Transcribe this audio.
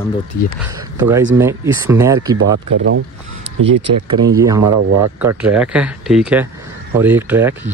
होती है। तो गाइज़ मैं इस नहर की बात कर रहा हूँ, ये चेक करें, ये हमारा वाक का ट्रैक है, ठीक है, और एक ट्रैक।